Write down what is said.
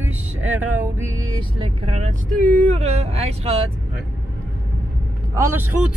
En Rodi is lekker aan het sturen. Hij schat. Nee. Alles goed.